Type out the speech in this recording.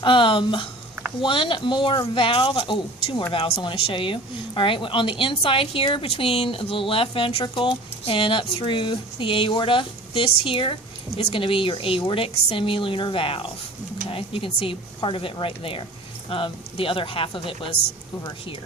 One more valve, oh, two more valves I want to show you. All right, on the inside here between the left ventricle and up through the aorta, this here is going to be your aortic semilunar valve. Okay, you can see part of it right there. The other half of it was over here.